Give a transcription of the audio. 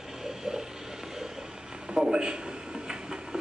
Polish.